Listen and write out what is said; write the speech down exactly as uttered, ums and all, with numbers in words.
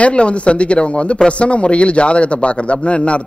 நேரில் வந்து சந்திக்கிறவங்க வந்து பிரசன்ன முறையில் ஜாதகத்தை பார்க்கறது அப்படின்னா என்ன அர்த்தம்?